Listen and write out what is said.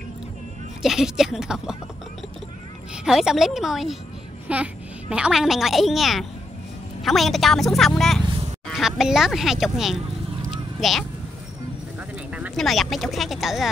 Chị Trần toàn bộ. Thử xong liếm cái môi. Ha. Mẹ ông ăn mày ngồi yên nha. Không yên tao cho mày xuống sông đó. Hộp bình lớn 20.000. Rẻ. Nhưng mà gặp mấy chỗ khác cho cỡ.